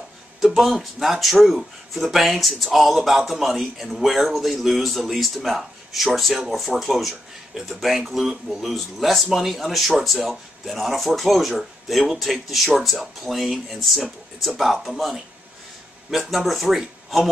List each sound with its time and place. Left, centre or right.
0.4 s speech: centre